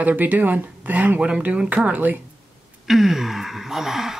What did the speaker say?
Rather be doing than what I'm doing currently. Mama.